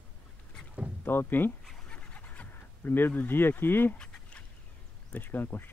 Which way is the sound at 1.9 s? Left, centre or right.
Left.